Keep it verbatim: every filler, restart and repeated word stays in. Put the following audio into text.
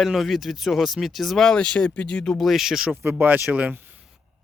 Від, від цього сміттєзвалища я підійду ближче, щоб ви бачили.